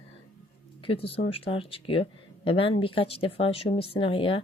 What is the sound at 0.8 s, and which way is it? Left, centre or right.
Speech, centre.